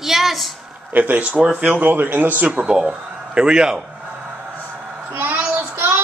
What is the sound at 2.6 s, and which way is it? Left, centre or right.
Speech, centre.